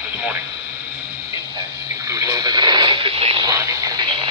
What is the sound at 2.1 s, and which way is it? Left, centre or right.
Radio, centre.